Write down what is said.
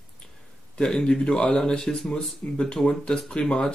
Der Individualanarchismus betont das Primat.